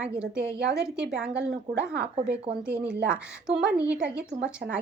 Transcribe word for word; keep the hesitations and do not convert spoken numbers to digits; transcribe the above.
ಆಗಿರುತ್ತೆ. ಯಾವುದೇ ರೀತಿ ಬ್ಯಾಂಗಲ್ನು ಕೂಡ ಹಾಕೋಬೇಕು ಅಂತೇನಿಲ್ಲ. ತುಂಬ ನೀಟಾಗಿ ತುಂಬ ಚೆನ್ನಾಗಿ.